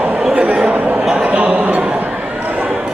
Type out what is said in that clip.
พูดได้ไหมครับ